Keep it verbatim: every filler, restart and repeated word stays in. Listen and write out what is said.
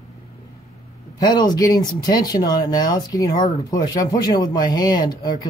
The pedal's getting some tension on it now. It's getting harder to push. I'm pushing it with my hand because